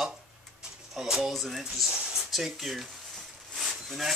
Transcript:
All the holes in it. Just take your